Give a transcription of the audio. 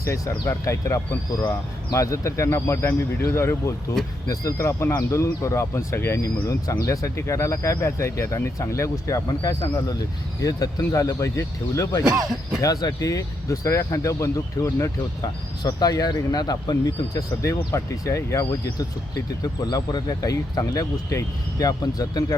सरदार काहीतरी आपण करूया. माझं तर त्यांना मत आहे, मी व्हिडिओद्वारे बोलतो, नसेल तर आपण आंदोलन करू. आपण सगळ्यांनी मिळून चांगल्यासाठी करायला काय भ्यायचं आहे त्यात? आणि चांगल्या गोष्टी आपण काय सांगायला, हे जतन झालं पाहिजे, ठेवलं पाहिजे. ह्यासाठी दुसऱ्या खांद्यावर बंदूक न ठेवता स्वतः या रिंगणात आपण, मी तुमच्या सदैव पाठीशी आहे. या व जिथं चुकते तिथं कोल्हापुरातल्या काही चांगल्या गोष्टी आहेत त्या आपण जतन.